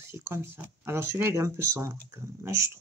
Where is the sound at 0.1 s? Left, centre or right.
Right.